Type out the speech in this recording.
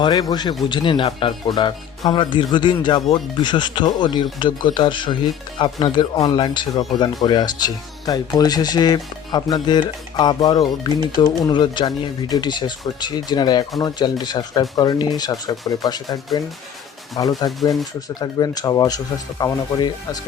ঘরে বসে বুঝে নিন আপনার প্রোডাক্ট। আমরা দীর্ঘদিন যাবৎ বিশ্বস্ত ও নির্ভরযোগ্যতার সহিত আপনাদের অনলাইন সেবা প্রদান করে আসছি। তাই পরিশেষে আপনাদের আবারও বিনীত অনুরোধ জানিয়ে ভিডিওটি শেষ করছি। যেনারা এখনও চ্যানেলটি সাবস্ক্রাইব করেনি, সাবস্ক্রাইব করে পাশে থাকবেন। ভালো থাকবেন, সুস্থ থাকবেন, সবার সুস্বাস্থ্য কামনা করে আজকে।